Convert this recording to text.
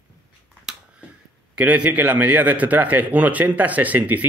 Quiero decir que la medida de este traje es 1,80, 65